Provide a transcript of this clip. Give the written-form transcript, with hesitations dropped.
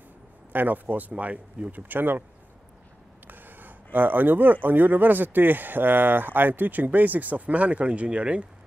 And of course my YouTube channel. On university, I am teaching basics of mechanical engineering.